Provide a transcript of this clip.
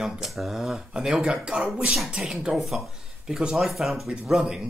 Younger. And they all go, God, I wish I'd taken golf up. Because I found with running,